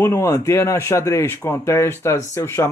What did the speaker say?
No Antena Xadrez contesta seu chamado.